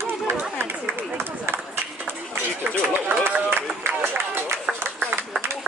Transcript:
You could do a lot worse than the.